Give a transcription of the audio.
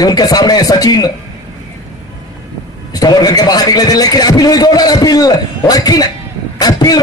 उनके सामने सचिन स्टॉपर करके बाहर निकले थे, लेकिन अपील हुई, जोरदार अपील, लेकिन अपील।